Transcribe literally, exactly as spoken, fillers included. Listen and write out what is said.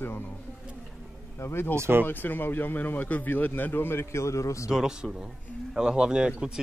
Jo, no. Já být holkama, jsme- jak si jenom udělám jenom jako výlet ne do Ameriky, ale do Rossu. Do Rossu, no. Ale hlavně, kluci,